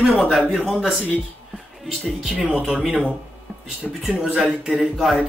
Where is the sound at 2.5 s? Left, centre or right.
Centre.